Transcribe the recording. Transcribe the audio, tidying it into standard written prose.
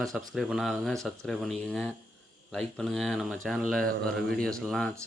Subscribe பண்ணாதவங்க subscribe பண்ணிக்கோங்க, like பண்ணுங்கள். நம்ம சேனலில் வர வீடியோஸ் எல்லாம்.